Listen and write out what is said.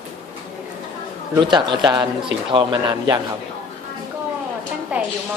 รู้จักอาจารย์สิงห์ทองมานานยังครับ ก็ตั้งแต่อยู่ม.